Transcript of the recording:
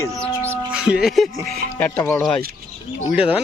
একটা বড় ভাই উইটা দেবেন।